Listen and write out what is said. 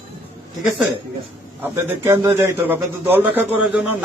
ঠিক আছে? আপনাদের কেন্দ্রে যাইতে হবে, আপনাদের দল রক্ষা করার জন্য।